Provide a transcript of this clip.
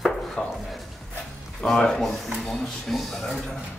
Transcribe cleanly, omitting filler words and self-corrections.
Can't, mate. 5, 1, 3, 1, I think.